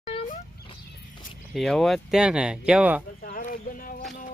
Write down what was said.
એવો જ તે ને કેવો. સારો બનાવવાનો.